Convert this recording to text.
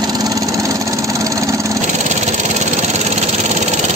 (no speech)